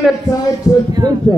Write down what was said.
Zeit für Sprüche.